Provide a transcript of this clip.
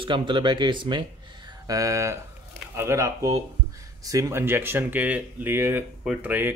इसका मतलब है कि इसमें अगर आपको सिम इंजेक्शन के लिए कोई ट्रे।